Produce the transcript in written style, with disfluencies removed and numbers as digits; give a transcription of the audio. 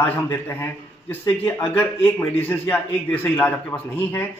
हम देते हैं, जिससे कि अगर एक मेडिसिन या एक देसी इलाज आपके पास नहीं है।